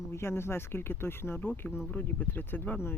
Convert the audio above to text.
Я не знаю, скільки точно років, ну, вроде бы 32, ну.